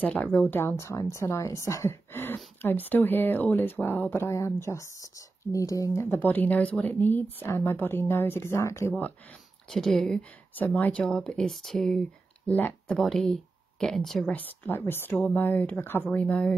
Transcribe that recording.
Said like real downtime tonight, so I'm still here, all is well, but I am just needing, the body knows what it needs and my body knows exactly what to do. So my job is to let the body get into rest, like restore mode, recovery mode.